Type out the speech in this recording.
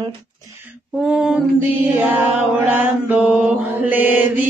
Un día orando le